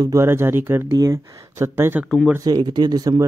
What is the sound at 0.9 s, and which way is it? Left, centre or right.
Speech, right.